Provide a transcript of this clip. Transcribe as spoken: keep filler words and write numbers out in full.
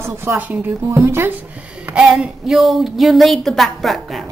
Or Flash in Google Images, and you'll you need the back background.